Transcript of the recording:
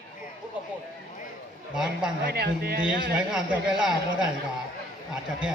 บางบั้งก็ขึ้นดีสวยงาม แต่เวลาบ่ได้ก็อาจจะแพ้